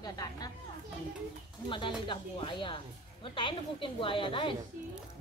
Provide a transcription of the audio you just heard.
Gak tata. Madan lidah buaya. Mau tain nepukin buaya tain.